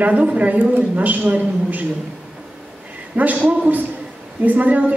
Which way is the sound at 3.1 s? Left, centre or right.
Right.